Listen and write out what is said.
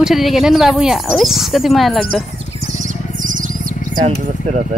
उठेर हेर्नु न बाबु यहाँ, उस कति माया लाग्दो। कान्छ जस्तै रहेछ।